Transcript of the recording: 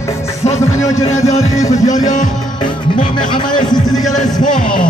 100 milyon kene diyarî bi diyariya Mamê Emerê Sîsîlî gelek spas.